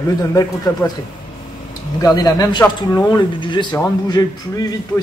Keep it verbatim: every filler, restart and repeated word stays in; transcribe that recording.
Le dumbbell contre la poitrine. Vous gardez la même charge tout le long. Le but du jeu, c'est vraiment de bouger le plus vite possible.